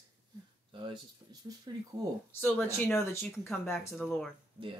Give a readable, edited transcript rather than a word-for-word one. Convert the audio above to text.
So it's just pretty cool. So it lets you know that you can come back to the Lord. Yeah.